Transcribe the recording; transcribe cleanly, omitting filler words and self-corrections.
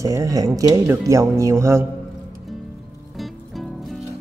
Sẽ hạn chế được dầu nhiều hơn.